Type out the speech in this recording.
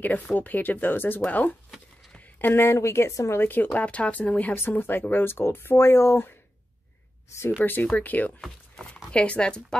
Get a full page of those as well. And then we get some really cute laptops, and then we have some with like rose gold foil. Super, super cute. Okay, so that's